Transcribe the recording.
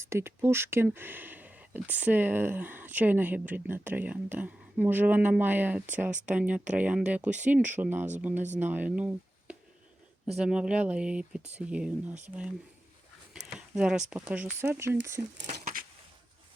Пушкін. Це чайна гібридна троянда. Може, вона має, ця остання троянда, якусь іншу назву, не знаю. Ну, замовляла я її під цією назвою. Зараз покажу саджанці.